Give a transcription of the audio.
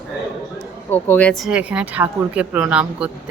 Poco গেছে এখানে ঠাকুরকে প্রণাম করতে।